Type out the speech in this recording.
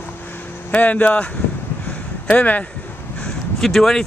And hey man, you can do anything.